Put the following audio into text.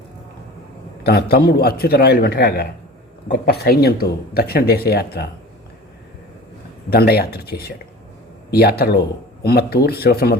తన తమ్ముడు అచ్యుతరాయలు వెంటరాగా గొప్ప సైన్యంతో దక్షిణ దేశయాత్ర దండయాత్ర చేశాడు. ఈ యాత్రలో ఉమ్మత్తూరు, శివసముద్రం.